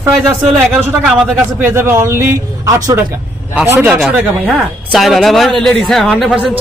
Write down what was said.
Price আছে হলো 1100 টাকা, আমাদের কাছে পেয়ে যাবে অনলি 800 টাকা। 800 টাকা? 800 টাকা ভাই, হ্যাঁ। চায়না না ভাই? লেডিস, হ্যাঁ, 100%।